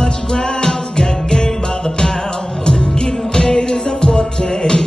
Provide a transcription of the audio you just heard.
Much grounds, got game by the pound. Getting paid is a forte.